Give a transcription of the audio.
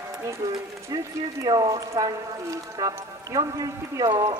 2分19秒31、41秒。